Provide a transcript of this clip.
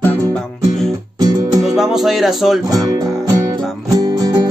Pam, pam. Nos vamos a ir a sol. Pam, pam, pam.